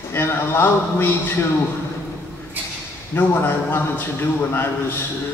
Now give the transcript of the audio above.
And allowed me to know what I wanted to do when I was